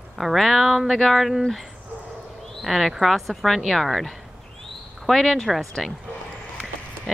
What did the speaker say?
Around the garden and across the front yard. Quite interesting.